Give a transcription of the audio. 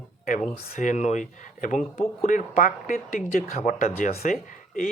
এবং সেনই এবং পুকুরের প্রাকৃতিক যে খাবারটা যে আছে এই।